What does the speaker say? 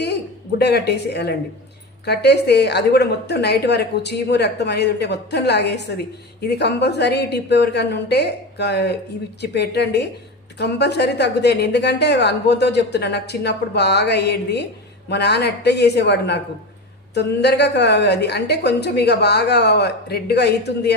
గుడ్డ కట్టేసేయాలండి. కట్టేస్తే అది కూడా మొత్తం నైట్ వరకు చీము రక్తం అనేది ఉంటే మొత్తం లాగేస్తుంది. ఇది కంపల్సరీ టిప్ ఎవరికన్నా ఉంటే ఇవి పెట్టండి, కంపల్సరీ తగ్గుతాయండి. ఎందుకంటే అనుభవంతో చెప్తున్నా, నాకు చిన్నప్పుడు బాగా అయ్యేది, మా నాన్న అట్టే చేసేవాడు నాకు. తొందరగా అది అంటే కొంచెం ఇక బాగా రెడ్గా అవుతుంది.